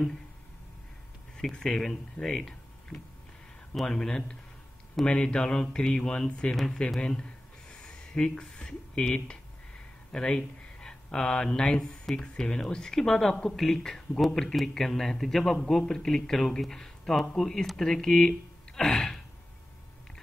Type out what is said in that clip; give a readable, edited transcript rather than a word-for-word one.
967, right. 1 minute, मैंने डाला 317768, right, 967। उसके बाद आपको क्लिक गो पर क्लिक करना है। तो जब आप गो पर क्लिक करोगे तो आपको इस तरह के।